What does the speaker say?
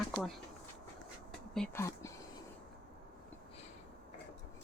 ก่อน ไปผัด